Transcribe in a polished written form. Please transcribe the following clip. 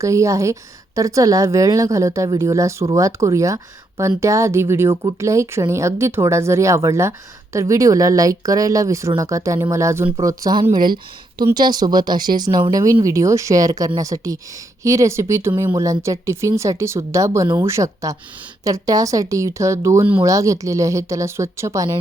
आहे. तर चला वेळ न घालवता व्हिडिओला सुरुवात करूया. पण त्याआधी व्हिडिओ कुठल्याही क्षणी अगदी थोडा जरी आवडला तर व्हिडिओला लाईक करायला विसरू नका, त्याने मला अजून प्रोत्साहन मिळेल तुमच्यासोबत असेच नवनवीन व्हिडिओ शेअर करण्यासाठी. ही रेसिपी तुम्ही मुलांच्या टिफिनसाठी सुद्धा बनवू शकता. तर त्यासाठी इथं 2 मुळा घेतलेले आहेत, त्याला स्वच्छ पाण्याने.